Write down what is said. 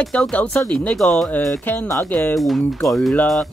1997年呢個Kenner 嘅玩具啦。